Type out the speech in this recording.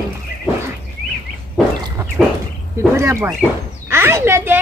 Segura, boy. Ai, meu Deus.